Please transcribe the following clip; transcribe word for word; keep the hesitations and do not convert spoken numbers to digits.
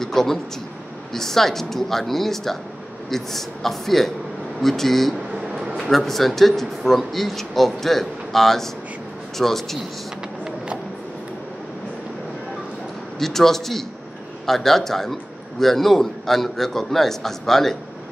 The community decide to administer its affairs with a representative from each of them as trustees. The trustees at that time were known and recognized as Baale.